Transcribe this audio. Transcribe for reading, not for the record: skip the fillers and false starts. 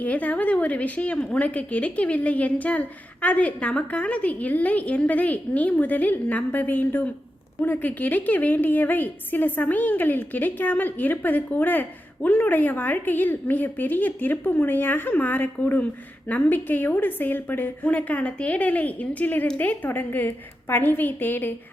ஏதாவது ஒரு விஷயம் உனக்கு கிடைக்கவில்லை என்றால் அது நமக்கானது இல்லை என்பதை நீ முதலில் நம்ப வேண்டும். உனக்கு கிடைக்க வேண்டியவை சில சமயங்களில் கிடைக்காமல் இருப்பது கூட உன்னுடைய வாழ்க்கையில் மிக பெரிய திருப்பு முனையாக மாறக்கூடும். நம்பிக்கையோடு செயல்படு. உனக்கான தேடலை இன்றிலிருந்தே தொடங்கு. பணிவை தேடு.